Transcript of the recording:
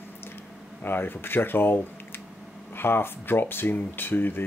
If a projectile half drops into the